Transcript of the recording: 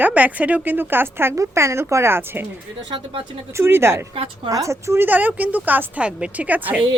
Back সাইডেও কিন্তু কাজ থাকবে, প্যানেল করা আছে। এটার সাথে পাচ্ছেন একটা চুড়িদার। কাজ করা। আচ্ছা, চুড়িদারেও কিন্তু কাজ থাকবে, ঠিক আছে। আর।